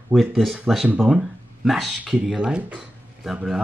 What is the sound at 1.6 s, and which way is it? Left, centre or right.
Speech, centre.